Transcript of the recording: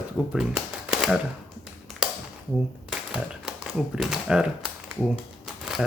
U print R, U, R, U print R, U, R.